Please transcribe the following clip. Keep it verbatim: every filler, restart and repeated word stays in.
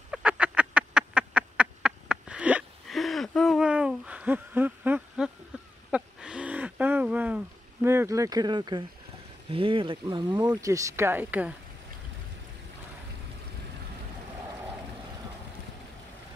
Oh wow. Oh wow. Ben je ook lekker roken. Heerlijk, maar moet je eens kijken.